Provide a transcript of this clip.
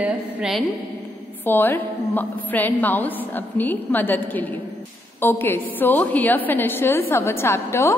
Friend for friend mouse, अपनी मदद के लिए। Okay, so here finishes our chapter.